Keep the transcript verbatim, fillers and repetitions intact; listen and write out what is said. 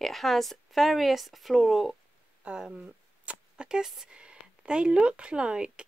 It has various floral, um, I guess they look like